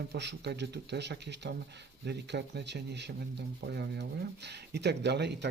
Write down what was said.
Poszukać, że tu też jakieś tam delikatne cienie się będą pojawiały i tak dalej, i tak.